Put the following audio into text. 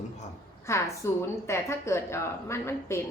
นย์พร้อม ค่ะศูนย์แต่ถ้าเกิดมันเป็น